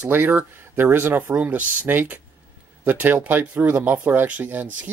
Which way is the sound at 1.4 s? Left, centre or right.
Right.